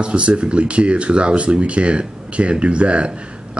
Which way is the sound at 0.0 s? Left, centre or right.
Right.